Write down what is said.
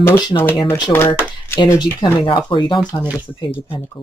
Emotionally immature energy coming out for you. Don't tell me this is a Page of Pentacles.